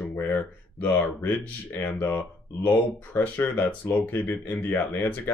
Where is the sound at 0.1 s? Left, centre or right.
Left.